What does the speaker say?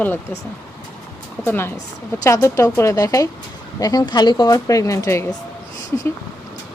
লাগতেছে, কত নাইস। চাদরটাও করে দেখাই, দেখেন খালি কভার প্রেগনেন্ট হয়ে গেছে।